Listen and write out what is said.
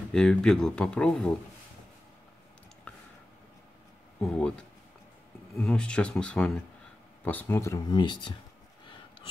Я ее бегло попробовал. Вот. Ну, сейчас мы с вами посмотрим вместе.